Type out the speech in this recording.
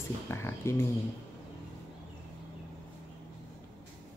สิทธิ์นะคะที่นี่